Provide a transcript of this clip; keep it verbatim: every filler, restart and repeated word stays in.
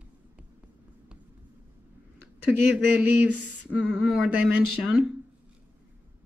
to give the leaves more dimension.